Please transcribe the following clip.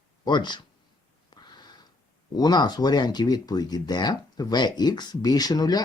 Отже, у нас в варіанті відповіді D, Vx більше нуля.